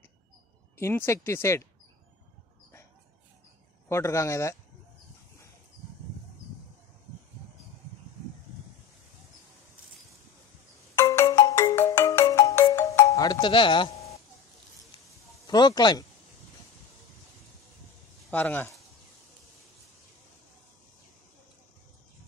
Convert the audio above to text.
Insecticide போட்டிருக்காங்க இதை. அடுத்ததை ப்ரோக்ளைம் பாருங்க.